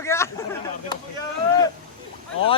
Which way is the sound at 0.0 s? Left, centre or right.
Centre.